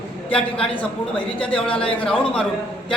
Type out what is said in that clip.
त्या ठिकाणी संपूर्ण भैरीच्या देवळाला एक राऊंड मारून त्या.